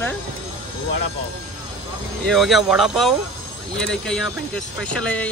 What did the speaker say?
वड़ा पाव, ये हो गया वड़ा पाव। ये देखिए यहाँ पे इनके स्पेशल है।